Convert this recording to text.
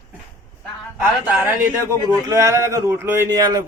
અરે તારા લીધે કોઈક રોટલો આલે કે રોટલો એ નહીં આલે.